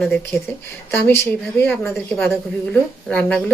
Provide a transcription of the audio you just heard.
আপনাদের খেতে। তো আমি সেইভাবেই আপনাদেরকে বাঁধাকপিগুলো রান্নাগুলো।